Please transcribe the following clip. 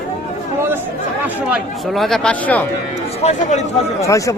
16,500। 600।